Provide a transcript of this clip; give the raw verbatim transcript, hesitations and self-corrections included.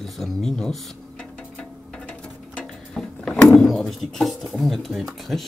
Ist am Minus. Mal, ob ich die Kiste umgedreht kriege.